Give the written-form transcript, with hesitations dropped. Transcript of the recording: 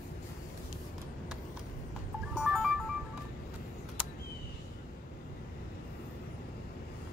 (no speech)